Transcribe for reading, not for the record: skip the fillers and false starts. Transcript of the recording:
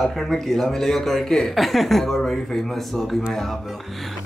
Jharkhand में केला मिलेगा करके। I got very famous, so अभी मैं यहाँ पे हूँ।